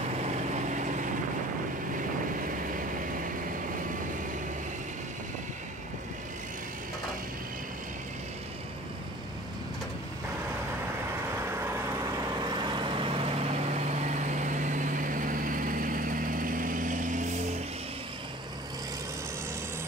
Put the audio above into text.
(no speech)